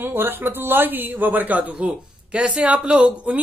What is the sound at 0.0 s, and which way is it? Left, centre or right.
Speech, right.